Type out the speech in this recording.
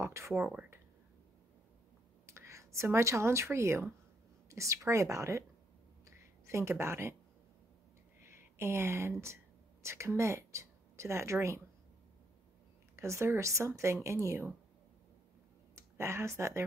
Walked forward. So my challenge for you is to pray about it, think about it, and to commit to that dream. Because there is something in you that has that there.